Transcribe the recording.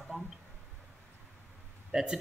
Prompt. That's it.